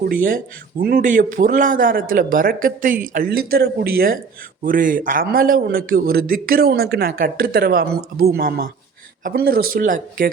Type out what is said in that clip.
உன்னுடைய பொருளாதாரத்தில் பரக்கத்தை அள்ளித்தரக்கூடிய ஒரு அமலை உனக்கு, ஒரு திக்கரை உனக்கு நான் கற்றுத்தரவா அபு உமாமா அப்படின்னு ரசூல்லா.